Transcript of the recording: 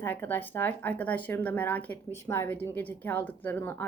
Arkadaşlar, arkadaşlarım da merak etmiş Merve dün geceki aldıklarını.